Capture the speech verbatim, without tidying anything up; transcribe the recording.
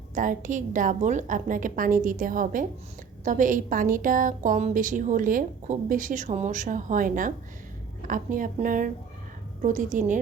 তার ঠিক ডাবল আপনাকে পানি দিতে হবে। তবে এই পানিটা কম বেশি হলে খুব বেশি সমস্যা হয় না। আপনি আপনার প্রতিদিনের।